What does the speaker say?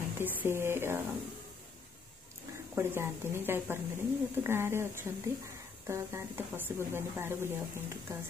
ସେ କୁଆଡ଼େ ଯାଆନ୍ତିନି, ଯାଇପାରନ୍ତିନି, ଯେହେତୁ ଗାଁରେ ଅଛନ୍ତି ତ ଗାଁରେ ତ ପସିବୁଲ୍ ହୁଏନି ବାହାରେ ବୁଲିବା ପାଇଁକି ତ।